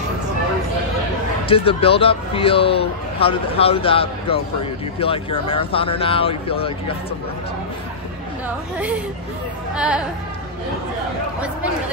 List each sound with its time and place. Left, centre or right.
1.5 s speech: centre
9.8 s speech: centre